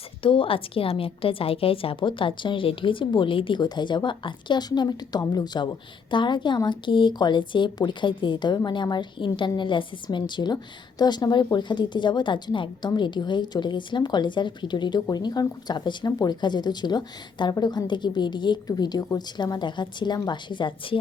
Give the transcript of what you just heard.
তো আজকে আমি একটা জায়গায় যাব, তার জন্য রেডি হয়েছি, বলেই দিই কোথায় যাব। আজকে আসলে আমি একটু তমলুক যাব। তার আগে আমাকে কলেজে পরীক্ষা দিতে যেতে হবে, মানে আমার ইন্টারনাল অ্যাসেসমেন্ট ছিল, 10 নম্বরে পরীক্ষা দিতে যাব, তার জন্য একদম রেডি হয়ে চলে গেছিলাম কলেজে। আর ভিডিও টিডিও করিনি, কারণ খুব চাপে ছিলাম, পরীক্ষা যেহেতু ছিল। তারপরে ওখান থেকে বেরিয়ে একটু ভিডিও করছিলাম আর দেখাচ্ছিলাম বাসে যাচ্ছি।